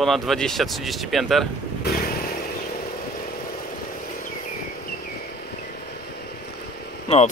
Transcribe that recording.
Ponad 20-30 pięter. No,